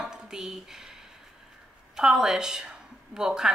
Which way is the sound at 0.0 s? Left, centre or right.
Centre.